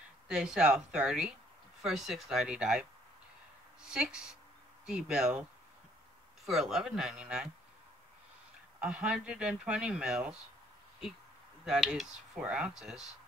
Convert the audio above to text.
They sell 30 for $6.99, 60 mil for $11.99, 120 mils, that is 4 ounces,